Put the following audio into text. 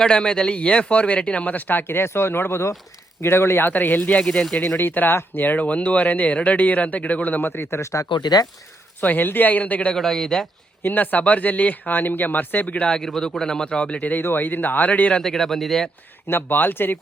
ಮೆಕಾಡಮಿಯಾದಲ್ಲಿ A4 variety ನಮ್ಮ ಹತ್ರ stock ಇದೆ. ಸೊ ನೋಡ್ಬೋದು, ಗಿಡಗಳು ಯಾವ ಥರ ಹೆಲ್ದಿ ಆಗಿದೆ ಅಂತೇಳಿ. ನೋಡಿ, ಈ ಥರ 1.5ರಿಂದ 2 ಅಡಿ ಇರೋಂಥ ಗಿಡಗಳು ನಮ್ಮ ಹತ್ರ ಈ ಥರ ಸ್ಟಾಕ್ ಔಟ್ ಇದೆ. ಸೊ ಹೆಲ್ದಿ ಆಗಿರೋಂಥ ಗಿಡಗಳಾಗಿದೆ. ಇನ್ನು ಸಬರ್ಜಲ್ಲಿ ನಿಮಗೆ ಮರ್ಸೇಬ್ ಗಿಡ ಆಗಿರ್ಬೋದು ಕೂಡ ನಮ್ಮ ಹತ್ರ ಅವೈಬಿಲಿಟಿ ಇದೆ. ಇದು 5ರಿಂದ 6 ಅಡಿ ಇರೋಂಥ ಗಿಡ ಬಂದಿದೆ. ಇನ್ನು ಬಾಲ್ ಚೆರಿ.